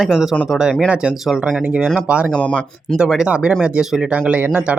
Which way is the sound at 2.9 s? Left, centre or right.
Centre.